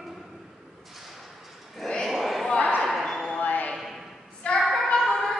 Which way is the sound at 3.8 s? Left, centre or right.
Centre.